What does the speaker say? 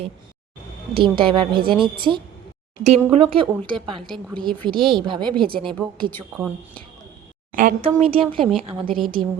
ডিমটা এবার ভেজে নিচ্ছি। ডিমগুলোকে উল্টে পাল্টে ঘুরিয়ে ফিরিয়ে এইভাবে ভেজে নেব কিছুক্ষণ। একদম মিডিয়াম ফ্লেমে আমাদের এই ডিম।